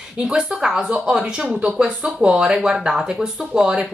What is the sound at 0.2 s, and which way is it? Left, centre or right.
A woman's voice, centre.